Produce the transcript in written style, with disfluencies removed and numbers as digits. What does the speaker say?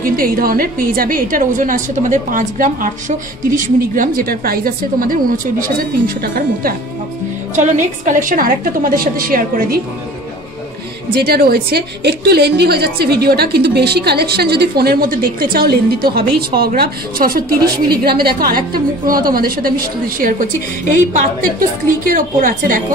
কিন্তু এই ধরনের পেয়ে যাবে। এটার ওজন আসছে তোমাদের 5 গ্রাম 830 মিলিগ্রাম, যেটার প্রাইস আসছে তোমাদের 39,300 টাকার মতো অ্যাপ্রক্স। চলো নেক্সট কালেকশন আরেকটা তোমাদের সাথে শেয়ার করে দিই, যেটা রয়েছে। একটু লেন্দি হয়ে যাচ্ছে ভিডিওটা, কিন্তু বেশি কালেকশন যদি ফোনের মধ্যে দেখতে চাও লেন্দি তো হবেই। 6 গ্রাম 630 মিলিগ্রামে দেখো আরেকটা মুখ তোমাদের সাথে আমি শেয়ার করছি। এই পাতটা একটু স্লিকের ওপর আছে দেখো।